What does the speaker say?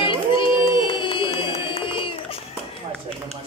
माशाल्लाह।